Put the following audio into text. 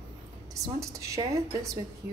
Just wanted to share this with you.